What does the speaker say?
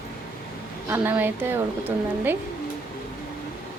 అన్నం అయితే ఉడుకుతుందండి.